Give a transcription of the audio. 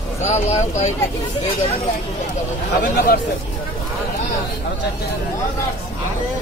খাবেন না পারছেন?